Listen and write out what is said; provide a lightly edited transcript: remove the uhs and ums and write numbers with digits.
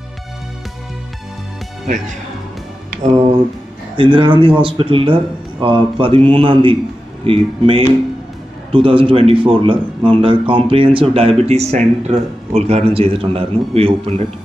Indira Gandhi ഹോസ്പിറ്റലിൽ 13-ാം തീയതി, ഈ മെയ് 2024-ൽ നമ്മുടെ comprehensive diabetes centre ഉദ്ഘാടനം ചെയ്തിട്ടുണ്ടായിരുന്നു. We opened it.